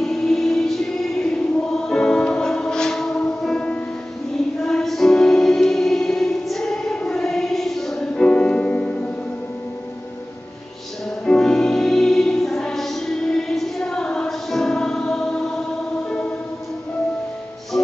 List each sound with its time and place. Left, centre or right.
0.0 s music: centre
8.3 s music: centre
11.2 s music: centre